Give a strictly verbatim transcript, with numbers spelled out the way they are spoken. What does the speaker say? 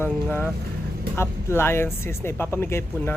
Mga appliances na ipapamigay po.